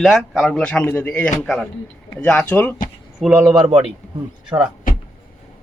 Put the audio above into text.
কালারগুলো সামনে দিয়ে দিই। এই দেখেন কালার, এই যে আঁচল, ফুল all over body. সরা।